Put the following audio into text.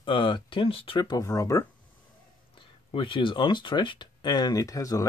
A thin strip of rubber which is unstretched, and it has a